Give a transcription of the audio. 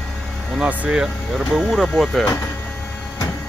У нас и РБУ работает.